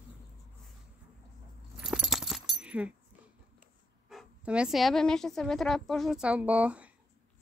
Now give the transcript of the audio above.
Natomiast ja bym jeszcze sobie trochę porzucał, bo...